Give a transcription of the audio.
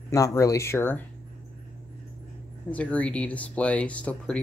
Not really sure. There's a LED display, still pretty